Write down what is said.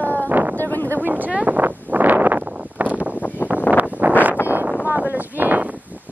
During the winter. Still marvelous view.